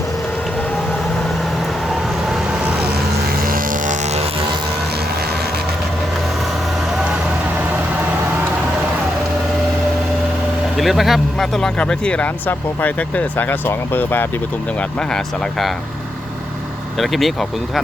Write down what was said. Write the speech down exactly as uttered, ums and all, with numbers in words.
อย่าลืมนะครับ มาทดลองขับได้ที่ร้านซับโพไพแท็กเตอร์สาขาสองอำเภอวาปีปทุมจังหวัดมหาสารคาม สำหรับคลิปนี้ขอบคุณทุกท่าน